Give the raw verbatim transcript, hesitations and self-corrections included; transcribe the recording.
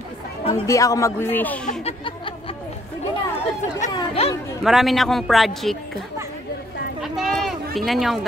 Hindi ako mag-wish. Marami na akong project. Tingnan nyo ang